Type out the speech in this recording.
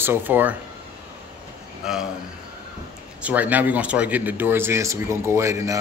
So far. So right now we're gonna start getting the doors in. So we're gonna go ahead and